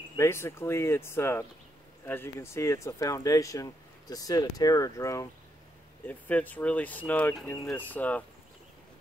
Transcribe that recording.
Basically, it's as you can see, it's a foundation to sit a Terrordrome. It fits really snug in this.